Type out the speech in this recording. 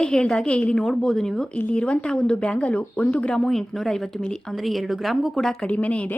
ಹೇಳ್ದಾಗೆ ಇಲ್ಲಿ ನೋಡ್ಬೋದು ನೀವು, ಇಲ್ಲಿ ಇರುವಂತಹ ಒಂದು ಬ್ಯಾಂಗಲು 1 ಗ್ರಾಮು 850 ಮಿಲಿ, ಅಂದರೆ 2 ಗ್ರಾಮ್ಗೂ ಕೂಡ ಕಡಿಮೆನೇ ಇದೆ.